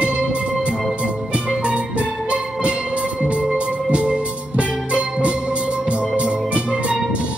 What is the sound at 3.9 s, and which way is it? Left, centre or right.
Music, right.